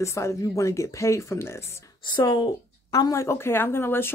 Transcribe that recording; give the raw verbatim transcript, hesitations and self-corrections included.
Decide if you want to get paid from this. So I'm like, okay, I'm gonna let